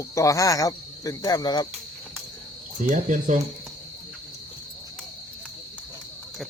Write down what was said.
6-5ครับ เป็นแต้มแล้วครับ เสียเปลี่ยนทรง กระ